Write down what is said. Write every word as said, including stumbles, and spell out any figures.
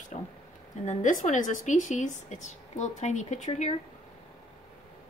And then this one is a species. It's a little tiny picture here.